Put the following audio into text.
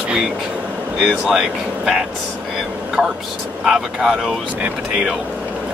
Week is like fats and carbs, avocados and potato.